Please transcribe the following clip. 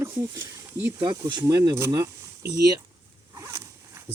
І також в мене вона є.